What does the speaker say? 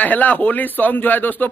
पहला होली सॉन्ग जो है दोस्तों।